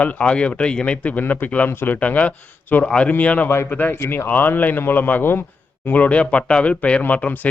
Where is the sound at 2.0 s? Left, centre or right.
Left.